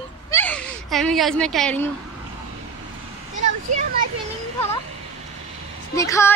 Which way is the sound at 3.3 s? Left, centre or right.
Right.